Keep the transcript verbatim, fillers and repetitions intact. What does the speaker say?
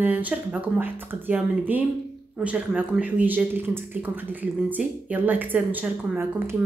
نشارك معكم واحد التقضيه من بيم ونشارك معكم الحويجات اللي كنت قلت لكم خديت لبنتي. يلا كتاب نشاركهم معكم. كما.